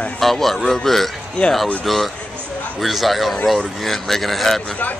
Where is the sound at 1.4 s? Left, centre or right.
Left.